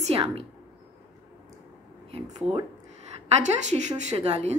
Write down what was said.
Siami. And fourth, Aja Shishu Segalin.